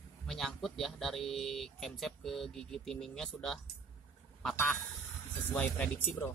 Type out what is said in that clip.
Menyangkut ya, dari camshaft ke gigi timingnya sudah patah sesuai prediksi bro.